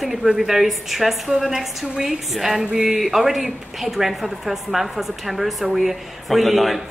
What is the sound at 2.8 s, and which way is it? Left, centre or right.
A man's voice, centre.